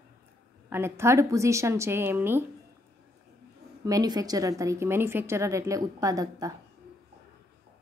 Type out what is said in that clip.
અને third position છે એમની મેન્યુફેક્ચરર તરીકે. મેન્યુફેક્ચરર એટલે ઉત્પાદકતા.